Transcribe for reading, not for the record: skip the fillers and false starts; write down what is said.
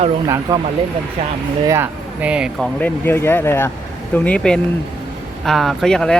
โรงหนังก็มาเล่นกันช่ำเลยอ่ะนี่ของเล่นเยอะแยะเลยอ่ะตรงนี้เป็น เขาเรียกอะไร